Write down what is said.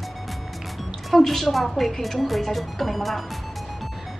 放芝士的话会可以中和一下，就更没那么辣。